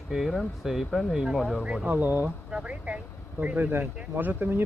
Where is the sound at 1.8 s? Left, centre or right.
Right.